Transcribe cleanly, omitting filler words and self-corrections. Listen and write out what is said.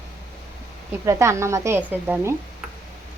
ఇప్పుడైతే అన్నం అయితే వేసేద్దాము.